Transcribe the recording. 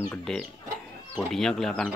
Gede. Bodinya kelihatan.